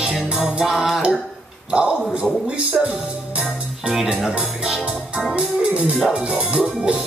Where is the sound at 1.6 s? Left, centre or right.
Right.